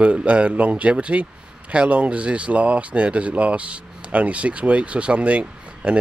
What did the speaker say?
Longevity. How long does this last? Now, does it last only 6 weeks or something? And